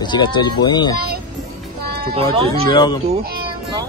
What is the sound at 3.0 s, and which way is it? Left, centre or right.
Speech, right.